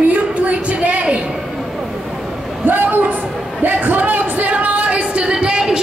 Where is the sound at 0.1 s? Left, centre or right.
Right.